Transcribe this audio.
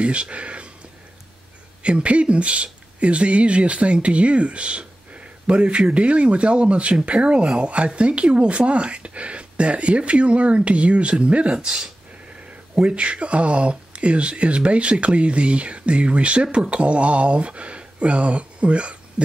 Impedance is the easiest thing to use. But if you're dealing with elements in parallel, I think you will find that if you learn to use admittance, which is basically the reciprocal of